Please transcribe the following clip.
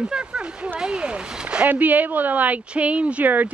From playing. And be able to like change your